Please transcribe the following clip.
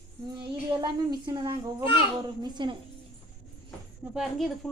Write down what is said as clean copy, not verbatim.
இது எல்லாமே மிஷினு தாங்க. ஒவ்வொன்றும் ஒவ்வொரு மிஷினு. இங்கே பாருங்க, இது.